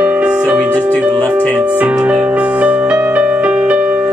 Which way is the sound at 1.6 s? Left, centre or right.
Right.